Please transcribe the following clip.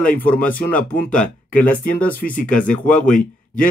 La información apunta que las tiendas físicas de Huawei ya